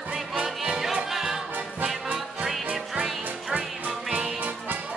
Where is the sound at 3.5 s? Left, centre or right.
Right.